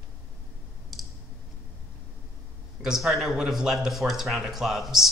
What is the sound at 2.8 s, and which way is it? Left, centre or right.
Speech, centre.